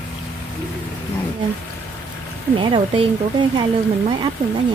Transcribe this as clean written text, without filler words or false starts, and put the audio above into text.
Rồi, cái mẻ đầu tiên của cái khai lương mình mới ấp luôn cả nhà.